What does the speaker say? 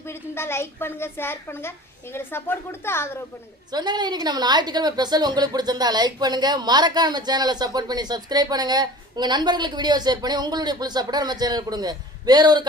பிடிச்சிருந்தா லைக் பண்ணுங்க, ஷேர் பண்ணுங்க, எங்களுக்கு சப்போர்ட் கொடுத்து ஆதரவு பண்ணுங்க. சொந்தங்களே, இன்னைக்கு நம்ம ஞாயிற்றுக்கிழமை ஸ்பெஷல் உங்களுக்கு பிடிச்சிருந்தா லைக் பண்ணுங்க. மறக்காம நம்ம சேனலை சப்போர்ட் பண்ணி சப்ஸ்கிரைப் பண்ணுங்க. உங்க நண்பர்களுக்கு வீடியோ ஷேர் பண்ணி உங்களுடைய புல் சப்போர்ட்டை நம்ம சேனல் கொடுங்க. வேற ஒரு.